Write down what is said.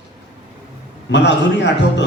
मला अजूनही आठवतं.